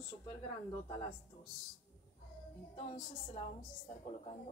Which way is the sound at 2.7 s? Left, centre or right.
Left.